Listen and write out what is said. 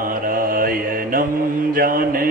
नारायणं।